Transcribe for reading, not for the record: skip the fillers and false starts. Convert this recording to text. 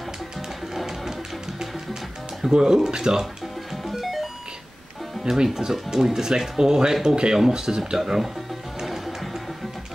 Hur går jag upp då? Det var inte så. Och inte släkt. Åh, hej. Okej, jag måste typ döda dem.